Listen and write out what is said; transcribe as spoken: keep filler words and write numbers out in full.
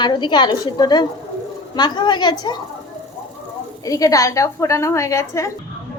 আর ওদিকে আলু সিদ্ধটা মাখা হয়ে গেছে, এদিকে ডালটাও ফোটানো হয়ে গেছে।